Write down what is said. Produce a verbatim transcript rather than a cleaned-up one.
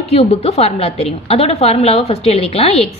கியூபுக்கு formula தெரியும். அதோட ஃபார்முலாவை ஃபஸ்ட்டு எழுதிக்கலாம். X.